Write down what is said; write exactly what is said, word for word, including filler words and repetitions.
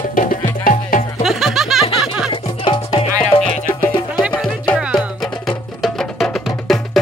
All right, time to play the drum. I don't need it. Time to play the drum. Time for the drum.